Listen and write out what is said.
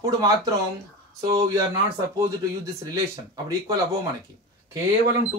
అప్పుడు మాత్రం so we are not suppose to use this relation. అప్పుడు ఈక్వల్ అవ్వవు మనకి. కేవలం 2.